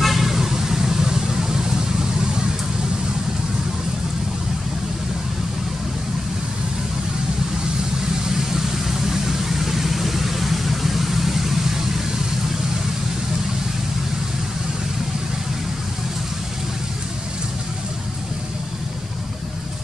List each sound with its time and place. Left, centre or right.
0.0 s vehicle: centre
8.3 s vehicle: centre